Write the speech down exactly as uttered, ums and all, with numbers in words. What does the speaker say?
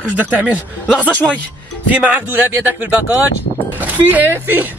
شو بدك تعمل؟ لحظة شوي، في معك دولاب يدك بالباكاج؟ في إيه في؟